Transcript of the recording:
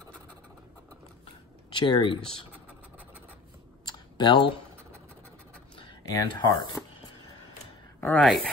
Cherries, Bell, and Heart. All right.